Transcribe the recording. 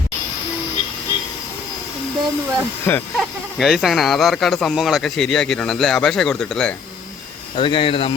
Guys, അങ്ങനെ Aadhaar card സംഭവങ്ങളൊക്കെ ശരിയാക്കിയിട്ടുണ്ട് അല്ലേ? അപേക്ഷ കൊടുത്തിട്ടല്ലേ? അത് കഴിഞ്ഞിട്ട്.